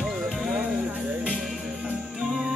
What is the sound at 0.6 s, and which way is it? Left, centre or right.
Music, right.